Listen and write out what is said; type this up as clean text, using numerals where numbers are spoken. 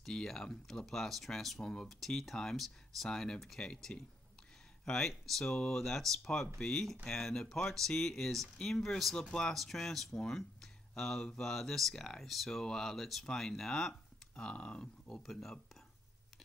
The Laplace transform of t times sine of kt. All right, so that's part B, and part C is inverse Laplace transform of this guy. So let's find that. Open up.